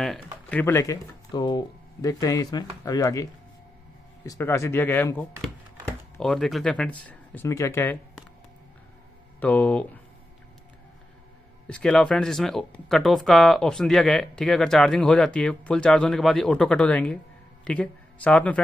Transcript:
AAA के। तो देखते हैं इसमें अभी आगे इस प्रकार से दिया गया है हमको, और देख लेते हैं फ्रेंड्स इसमें क्या क्या है। तो इसके अलावा फ्रेंड्स इसमें कट ऑफ का ऑप्शन दिया गया है, ठीक है। अगर चार्जिंग हो जाती है, फुल चार्ज होने के बाद ये ऑटो कट हो जाएंगे, ठीक है। साथ में।